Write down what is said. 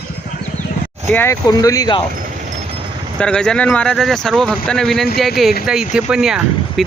हे आहे कोंडोली गाव. तर गजानन महाराजाच्या सर्व भक्तांना विनंती आहे की एकदा इथे पण या.